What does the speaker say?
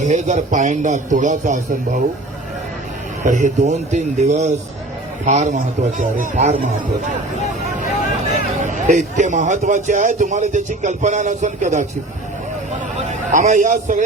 हे जर पायंडा तोडाचा असेल भाऊ, तर हे 2-3 दिवस फार महत्वाचे आहे, फार महत्वाचे. हे इतके महत्वाचे आहे, तुम्हाला त्याची कल्पना नसेल कदाचित. आम्हाला या सगळ्या.